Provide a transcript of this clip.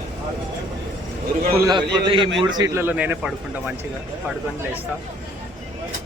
Full కాకపోతే ఈ మూడు సీట్లలో నేనే పడుకుంటా, మంచిగా పడుకొని లేస్తా.